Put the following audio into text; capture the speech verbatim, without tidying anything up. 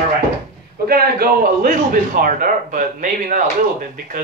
Alright, we're gonna go a little bit harder, but maybe not a little bit because